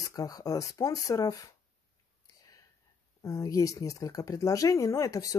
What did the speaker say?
Спонсоров есть несколько предложений, но это все.